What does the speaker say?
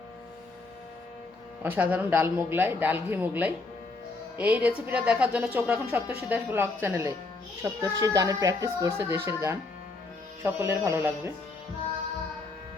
অসাধারণ ডাল মোগলাই, ডাল ঘি মোগলাই। এই রেসিপিটা দেখার জন্য চোখ রাখুন সপ্তর্ষি দাস ব্লগ চ্যানেলে। সপ্তর্ষি গানের প্র্যাকটিস করছে, দেশের গান, সকলের ভালো লাগবে।